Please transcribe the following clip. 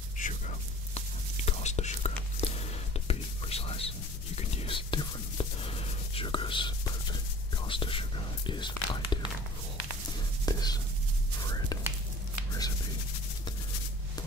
Sugar, caster sugar to be precise. You can use different sugars, but caster sugar is ideal for this bread recipe.